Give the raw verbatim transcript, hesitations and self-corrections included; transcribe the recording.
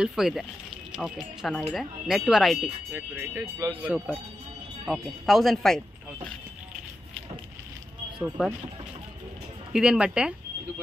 Self ಇದೆ. Okay, ಚೆನ್ನಾಗಿದೆ. Net variety. Net variety, blouse. Super. Okay, thousand five. ಹೌದು. Super. ಇದೇನು ಬಟ್ಟೆ? ಇದು.